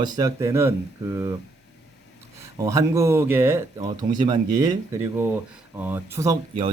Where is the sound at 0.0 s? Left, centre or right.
Centre.